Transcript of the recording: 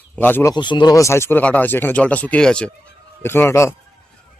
গাছগুলো খুব সুন্দরভাবে সাইজ করে কাটা আছে। এখানে জলটা শুকিয়ে গেছে। এখানে একটা।